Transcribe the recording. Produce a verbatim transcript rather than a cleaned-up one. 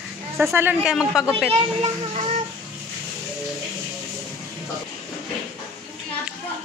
Sa salon kayo magpagupit. Yan lahat.